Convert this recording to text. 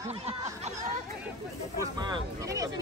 Fokus, Mang.